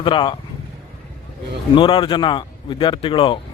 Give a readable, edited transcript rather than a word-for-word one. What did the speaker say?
ಹತ್ರ ನೂರಾರು ಜನ ವಿದ್ಯಾರ್ಥಿಗಳು.